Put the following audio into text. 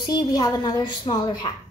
See, we have another smaller hat.